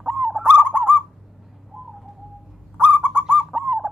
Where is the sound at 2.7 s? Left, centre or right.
Right.